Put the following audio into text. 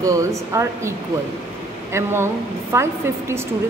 Girls are equal. Among 550 students.